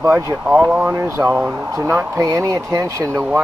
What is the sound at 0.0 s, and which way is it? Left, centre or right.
Speech, right.